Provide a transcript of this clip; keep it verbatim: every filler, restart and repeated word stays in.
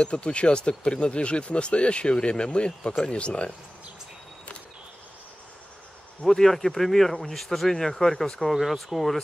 Этот участок принадлежит в настоящее время, мы пока не знаем. Вот яркий пример уничтожения Харьковского городского.